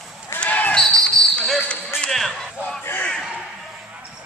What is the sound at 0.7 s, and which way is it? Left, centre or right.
Basketball bounce, centre.